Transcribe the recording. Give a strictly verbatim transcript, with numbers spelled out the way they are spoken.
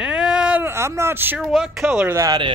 And I'm not sure what color that is.